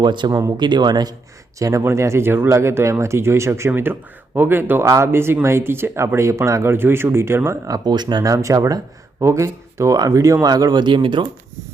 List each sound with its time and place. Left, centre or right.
0.0 s speech: right
0.3 s speech: right
0.5 s speech: right
1.5 s speech: right
7.7 s speech: right
8.3 s speech: right